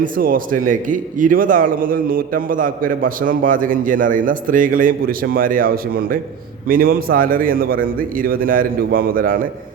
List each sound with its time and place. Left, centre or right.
0.0 s a man's voice: right